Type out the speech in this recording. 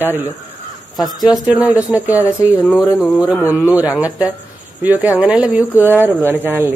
കിട്ടാറില്ല. ഫസ്റ്റ് ഇടുന്ന വീഡിയോസിനൊക്കെ ഏകദേശം 200, 100, 300 അങ്ങനത്തെ വ്യൂ ഒക്കെ, അങ്ങനെയുള്ള വ്യൂ കയറാറുള്ളൂ എന്റെ ചാനലിൽ.